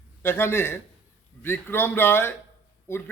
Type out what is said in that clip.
এখানে বিক্রম রায়।